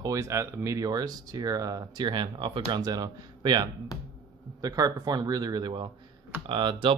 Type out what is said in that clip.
Always add Meteors to your hand off of Granzeno. But yeah, the card performed really, really well.